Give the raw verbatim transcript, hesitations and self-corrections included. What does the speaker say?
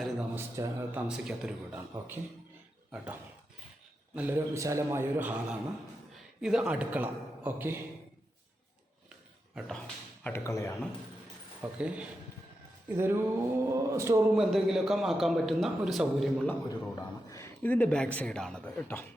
ആരും താമസിച്ച താമസിക്കാത്തൊരു വീടാണ്. ഓക്കെ കേട്ടോ. നല്ലൊരു വിശാലമായൊരു ഹാളാണ്. ഇത് അടുക്കള. ഓക്കെ കേട്ടോ, അടുക്കളയാണ്. ഓക്കെ, ഇതൊരു സ്റ്റോർ റൂം എന്തെങ്കിലുമൊക്കെ ആക്കാൻ പറ്റുന്ന ഒരു സൗകര്യമുള്ള ഒരു റോഡാണ്. ഇതിന്റെ ബാക്ക് സൈഡാണിത് കേട്ടോ.